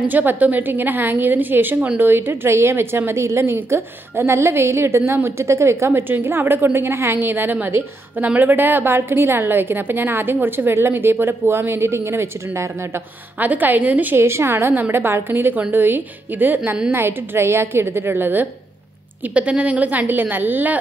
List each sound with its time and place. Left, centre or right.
0.1 s a woman's voice: right
13.4 s a woman's voice: right
16.9 s a woman's voice: right